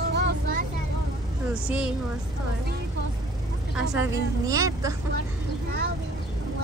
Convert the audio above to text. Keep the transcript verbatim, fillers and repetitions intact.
Sus hijos, todo. Hasta bisnietos.